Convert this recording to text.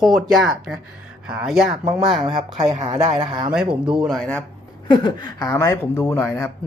ตรยากนะ หายากมากๆนะครับ ใครหาได้นะหามาให้ผมดูหน่อยนะครับ หามาให้ผมดูหน่อยนะครับ